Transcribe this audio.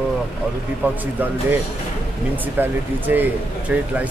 अरू विपक्षी दलले म्युनिसिपालिटी चाहिँ ट्रेड।